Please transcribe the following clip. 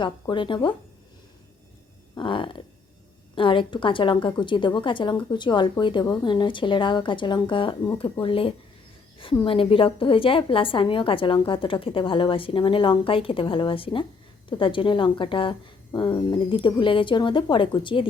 Chop করে নেব। আর একটু কাঁচা লঙ্কা কুচি দেবো। কাঁচা লঙ্কা কুচি অল্পই দেবো, কেন ছেলেরা কাঁচা লঙ্কা মুখে পড়লে মানে বিরক্ত হয়ে যায়, প্লাস আমিও কাঁচা লঙ্কা অতটা খেতে ভালোবাসি না, মানে লঙ্কাই খেতে ভালোবাসি না। তো তার জন্য লঙ্কাটা মানে দিতে ভুলে গেছি ওর মধ্যে, পরে কুচিয়ে।